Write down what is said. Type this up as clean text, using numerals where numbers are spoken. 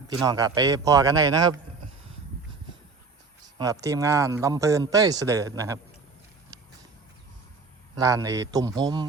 พี่น้องครับไปพอกันได้นะครับ สำหรับทีมงานลำเพลินเต้ยเสดิร์ดนะครับ ร้านไอ้ตุ่มโฮม